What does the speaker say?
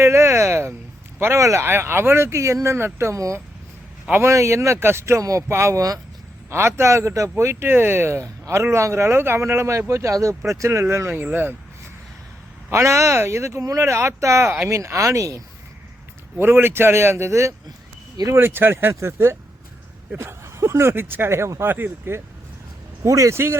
பரவாயில்ல, அவனுக்கு என்ன நட்டமோ அவன் என்ன கஷ்டமோ பாவம், ஆத்தா கிட்ட போயிட்டு அருள் வாங்குற அளவுக்கு அவன் நிலைமை போச்சு. அது பிரச்சனை இல்லைன்னு வைங்களேன். ஆனால் இதுக்கு முன்னாடி ஆத்தா ஆணி ஒரு வழிச்சாலையாக இருந்தது, இரு வழிச்சாலையாக இருந்தது, இப்போ மூணு வழிச்சாலையாக மாறி இருக்குது. கூடிய சீக்கிரம்.